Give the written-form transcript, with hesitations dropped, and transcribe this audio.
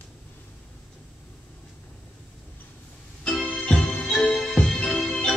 (no speech)